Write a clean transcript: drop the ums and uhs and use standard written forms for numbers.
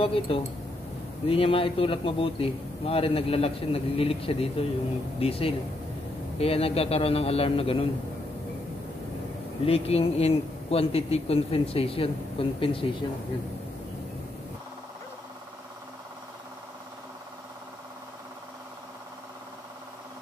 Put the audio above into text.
Ito, hindi niya maitulak mabuti, maaari naglalak siya, naglilik siya dito yung diesel. Kaya nagkakaroon ng alarm na ganun. Leaking in quantity compensation. Yun.